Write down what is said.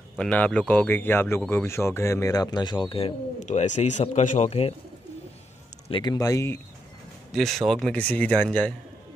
वरना आप लोग कहोगे कि आप लोगों को भी शौक़ है, मेरा अपना शौक़ है, तो ऐसे ही सबका शौक़ है। लेकिन भाई जिस शौक़ में किसी की जान जाए।